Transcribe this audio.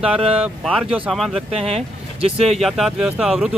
बाहर जो सामान रखते हैं जिससे यातायात व्यवस्था अवरुद्ध।